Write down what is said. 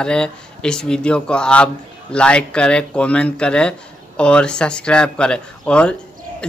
इस वीडियो को आप लाइक करें, कमेंट करें और सब्सक्राइब करें और।